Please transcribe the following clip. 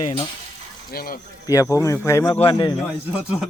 เนาะ เปรียบผมให้ไผมาก่อนเด้เนาะ ย่อยสดๆ